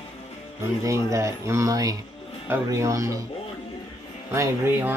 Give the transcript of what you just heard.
Something that you might agree on me. Might agree on.